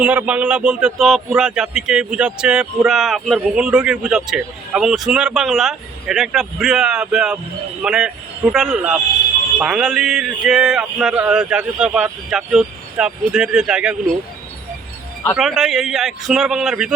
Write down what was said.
সোনার বাংলা বলতে তো পুরা জাতিকেই বোঝাচ্ছে, পুরা আপনার ভূখণ্ডকেই বোঝাচ্ছে। এবং সোনার বাংলা এটা একটা মানে টোটাল বাঙালির যে আপনার জাতীয়তাবাদ, জাতীয়তা বোধের যে জায়গাগুলো, টোটালটাই এই এক সোনার বাংলার ভিতর।